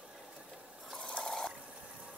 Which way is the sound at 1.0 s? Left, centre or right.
Centre.